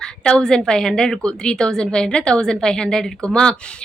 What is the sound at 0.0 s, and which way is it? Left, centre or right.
A woman's voice, centre.